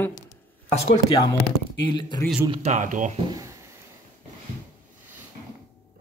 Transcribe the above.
Ascoltiamo il risultato.